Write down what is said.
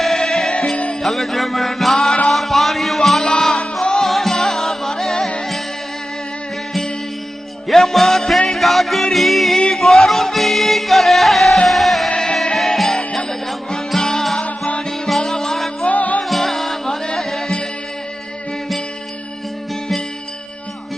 જલ જમનારા પાણી વાલા. એ માથે ગાગરી ગોરુતી કરે.